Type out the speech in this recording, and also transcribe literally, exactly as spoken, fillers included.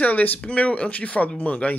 Ler esse primeiro, antes de falar do mangá em